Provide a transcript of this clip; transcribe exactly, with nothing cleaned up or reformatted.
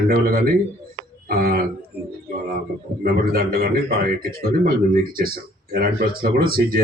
డ్రైవ్లో కానీ మెమరీ దాంట్లో కానీ ఎక్కించుకొని మళ్ళీ మేము మీకు ఇచ్చేస్తాం. ఎలాంటి పరిస్థితుల్లో కూడా సీజ్.